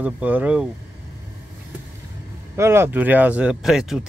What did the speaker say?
După râu. Ăla durează pretutindeni.